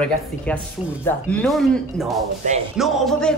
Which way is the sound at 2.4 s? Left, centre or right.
Right.